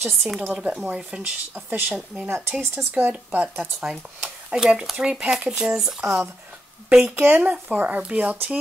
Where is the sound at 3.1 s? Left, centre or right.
Centre.